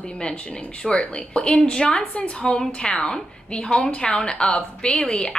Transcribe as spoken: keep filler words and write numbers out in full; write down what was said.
Be mentioning shortly. In Johnson's hometown, the hometown of Bailey,